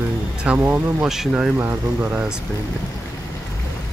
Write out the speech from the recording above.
تمام ماشین های مردم داره از بین می‌ره.